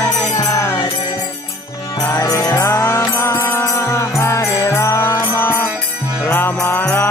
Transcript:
Hare Hare, Hare Rama, Hare Rama, Rama.